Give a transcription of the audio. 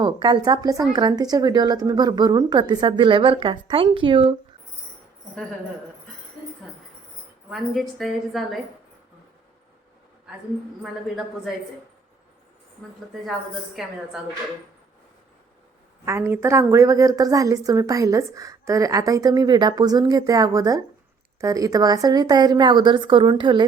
हो, कालचा आपल्या संक्रांतीच्या व्हिडिओला तुम्ही भरभरून प्रतिसाद दिलाय बरं का, thank you. वांग्याची तयारी झालंय, अजून मला विडा पुजायचा आहे, म्हटलं त्याच्या अगोदरच कॅमेरा चालू करू. आणि तर रांगोळी वगैरे तर झालीच, तुम्ही पाहिलंच. तर आता इथं मी विडा पुजून घेते अगोदर. तर इथं बघा, सगळी तयारी मी अगोदरच करून ठेवले.